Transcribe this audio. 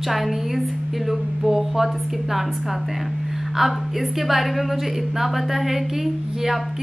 Chinese ये लोग बहुत इसके प्लांट्स खाते हैं। अब इसके बारे में मुझे इतना पता है कि ये आपकी